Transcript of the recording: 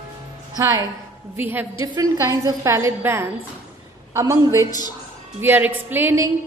Hi, we have different kinds of pallet bands, among which we are explaining